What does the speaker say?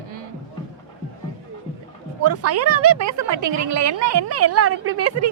ஒரு ஃபயராவே பேச மாட்டேங்கிறீங்களே, என்ன என்ன எல்லாரும் இப்படி பேசுறீங்க?